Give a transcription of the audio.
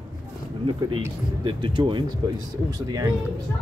And look at these, the joints, but it's also the angles.